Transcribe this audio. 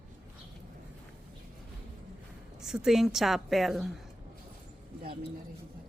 So ito yung chapel. Dami na rin.